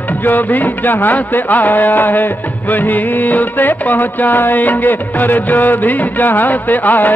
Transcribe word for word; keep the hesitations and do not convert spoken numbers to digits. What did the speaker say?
जो भी जहाँ से आया है वहीं उसे पहुँचाएंगे, और जो भी जहाँ से आया।